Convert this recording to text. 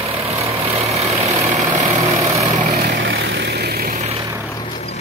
(no speech)